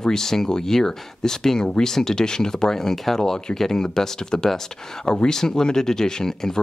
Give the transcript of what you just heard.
Every single year. This being a recent addition to the Breitling catalog, you're getting the best of the best. A recent limited edition in